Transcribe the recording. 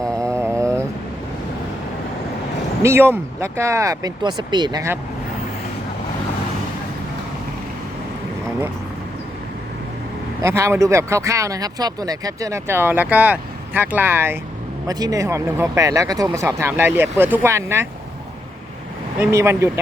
นิยมแล้วก็เป็นตัว speed นะครับ อันนี้ แล้วพามาดูแบบคร่าวๆนะครับ ชอบตัวไหน capture หน้าจอ แล้วก็ทักไลน์มาที่เนยหอม168แล้วก็โทรมาสอบถามรายละเอียดเปิดทุกวันนะ ไม่มีวันหยุดนะ.